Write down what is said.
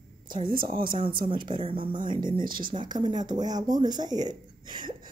Sorry, this all sounds so much better in my mind, and it's just not coming out the way I want to say it.